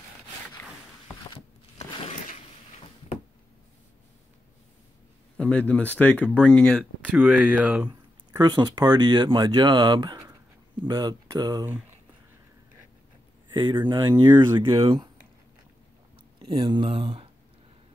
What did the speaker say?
I made the mistake of bringing it to a Christmas party at my job about 8 or 9 years ago in